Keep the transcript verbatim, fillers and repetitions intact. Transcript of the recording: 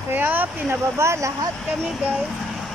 Kaya pinababa lahat kami, guys.